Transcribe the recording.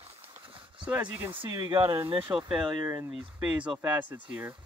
So as you can see, we got an initial failure in these basal facets here.